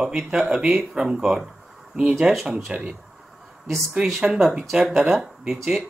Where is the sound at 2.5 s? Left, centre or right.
Centre.